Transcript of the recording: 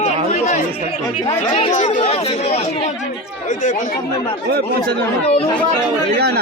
ওই 50।